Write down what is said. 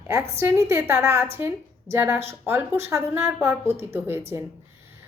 এক শ্রেণীতে তারা আছেন যারা অল্প সাধনার পর পতিত হয়েছেন।